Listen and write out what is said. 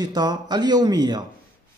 اليومية.